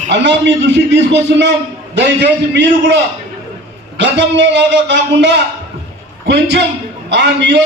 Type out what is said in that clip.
అన్నా, మీ దృష్టికి తీసుకొస్తున్నాం. దయచేసి మీరు కూడా గతంలో లాగా కాకుండా కొంచెం ఆ.